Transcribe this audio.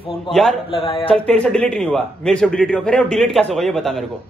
यार। चल तेरे से डिलीट नहीं हुआ, मेरे से डिलीट नहीं हुआ, फिर डिलीट कैसे होगा ये बता मेरे को।